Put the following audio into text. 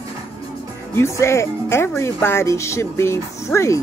You said everybody should be free.